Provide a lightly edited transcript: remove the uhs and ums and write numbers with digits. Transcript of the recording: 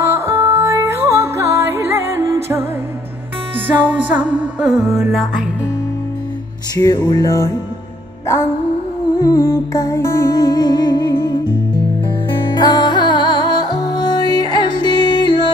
Ơi hoa cải lên trời, rau răm ở lại chịu lời đắng cay. À ơi em đi.